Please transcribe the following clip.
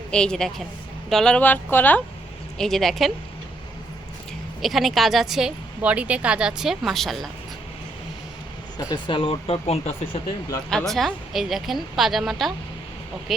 এই যে দেখেন ডলার ওয়ার্ক করা, এই যে দেখেন এখানে কাজ আছে, বডিতে কাজ আছে, মাশাআল্লাহ। সাথে সালোয়ারটা কন্ট্রাস্টের সাথে ব্ল্যাক কালার। আচ্ছা, এই দেখেন পাজামাটা, ওকে।